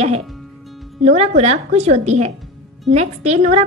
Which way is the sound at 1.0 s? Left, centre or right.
Right.